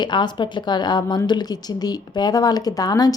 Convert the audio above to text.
Hospital మందులకి ఇచ్చింది, పేదవాళ్ళకి దానం.